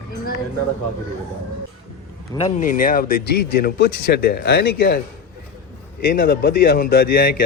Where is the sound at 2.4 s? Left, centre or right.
Left.